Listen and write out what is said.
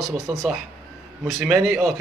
سيباستيان صح. موسيماني.